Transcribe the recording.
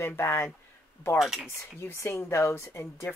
Buying Barbies. You've seen those in different.